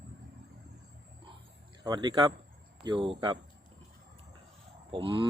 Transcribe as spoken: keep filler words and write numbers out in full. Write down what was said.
สวัสดีครับอยู่กับ ผม